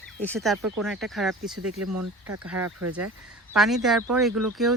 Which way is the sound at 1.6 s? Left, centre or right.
Right.